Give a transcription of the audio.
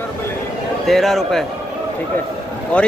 13 रुपये, ठीक है। और।